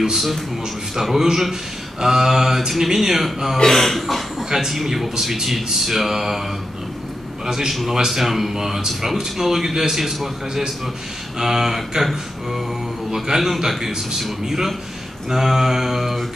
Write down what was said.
Может быть, второй уже. Тем не менее, хотим его посвятить различным новостям цифровых технологий для сельского хозяйства, как локальным, так и со всего мира.